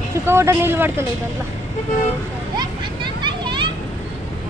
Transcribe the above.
చుక్క కూడా నీళ్ళు పడతలేవు దాంట్లో.